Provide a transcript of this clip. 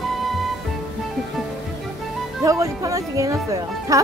설거지 편하시게 해놨어요. 다.